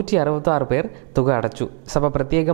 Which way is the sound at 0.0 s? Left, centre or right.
Centre.